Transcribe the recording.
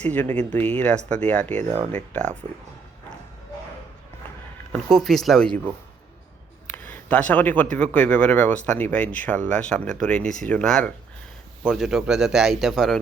সিজনে কিন্তু এই রাস্তা দিয়ে আটিয়ে যাওয়া অনেক টাফ হইব, খুব পিছলা হয়ে যাব। তো আশা করি কর্তৃপক্ষ এই ব্যাপারে ব্যবস্থা নিবা ইনশাল্লাহ। সামনে তো রেনি সিজন, আর পর্যটকরা যাতে আইতে পারেন।